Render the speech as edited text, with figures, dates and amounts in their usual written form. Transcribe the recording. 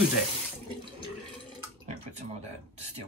Use it. I put some more of that steel.